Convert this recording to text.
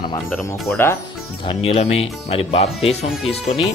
మనమందరము కూడా ధన్యులమే. మరి బాప్తీసం తీసుకొని.